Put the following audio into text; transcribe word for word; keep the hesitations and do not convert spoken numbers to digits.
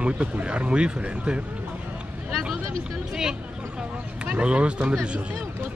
Muy peculiar, muy diferente. ¿Las dos de bistec? Sí, por favor. Los dos están deliciosos.